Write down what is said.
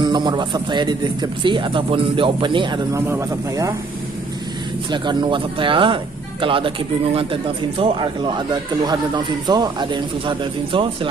Nomor WhatsApp saya di deskripsi ataupun di opening ada nomor WhatsApp saya. Silakan WhatsApp saya kalau ada kebingungan tentang Sinso, kalau ada keluhan tentang Sinso, ada yang susah tentang Sinso,